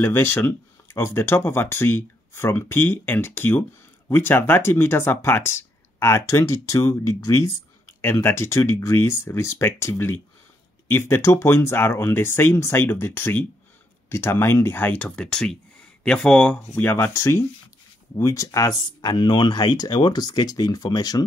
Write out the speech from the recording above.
Elevation of the top of a tree from P and Q, which are 30 meters apart, are 22 degrees and 32 degrees respectively. If the 2 points are on the same side of the tree, determine the height of the tree. Therefore, we have a tree which has a known height. I want to sketch the information.